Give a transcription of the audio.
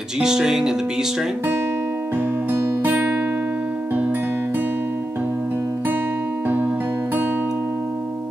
The G string and the B string.